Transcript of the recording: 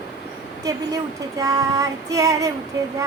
টেবিলে উঠে যায়, চেয়ারে উঠে যায়।